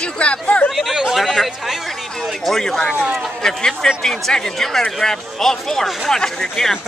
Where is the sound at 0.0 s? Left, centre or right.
Left.